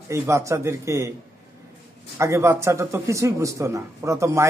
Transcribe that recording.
এই বাচ্চাদেরকে, আগে বাচ্চাটা তো কিছুই বুঝতো না, ওরা তো মায়ের।